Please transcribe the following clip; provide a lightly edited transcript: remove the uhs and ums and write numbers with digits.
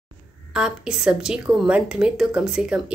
आप इस सब्जी को मंथ में तो कम से कम।